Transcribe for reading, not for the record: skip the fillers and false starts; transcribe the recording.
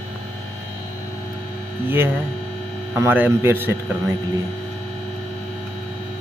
ये है हमारे एम्पेयर सेट करने के लिए।